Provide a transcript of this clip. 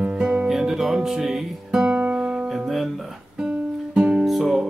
End it on G, and then so.